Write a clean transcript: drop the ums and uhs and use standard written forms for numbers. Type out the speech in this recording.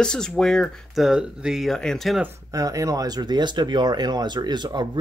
This is where the antenna analyzer, the SWR analyzer, is a